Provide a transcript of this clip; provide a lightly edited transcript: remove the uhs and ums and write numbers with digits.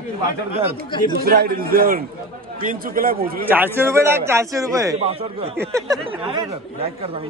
62 कर. दुसरा आयडी, दुसऱ्यावर पिन चुकलाय भोसडी. 400 रुपये टाक, 400 रुपये. 62 कर, बॅक कर.